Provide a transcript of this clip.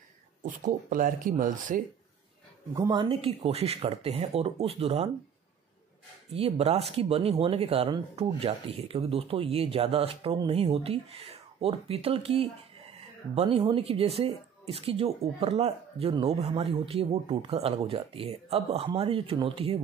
उसको प्लायर की मदद से घुमाने की कोशिश करते हैं और उस दौरान ये ब्रास की बनी होने के कारण टूट जाती है, क्योंकि दोस्तों ये ज़्यादा स्ट्रॉन्ग नहीं होती और पीतल की बनी होने की वजह से इसकी जो ऊपरला जो नोब हमारी होती है वो टूटकर अलग हो जाती है। अब हमारी जो चुनौती है।